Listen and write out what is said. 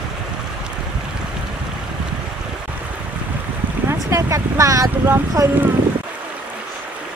ណាឆ្នេះកាត់បាទម្រាំឃើញ។